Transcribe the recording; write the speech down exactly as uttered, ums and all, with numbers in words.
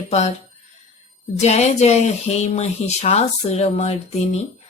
এরপর জয় জয় হে মহিষাসুরমর্দিনী।